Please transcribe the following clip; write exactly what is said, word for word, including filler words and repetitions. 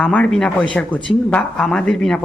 আমার বিনা পয়সার কোচিং বা আমাদের বিনা।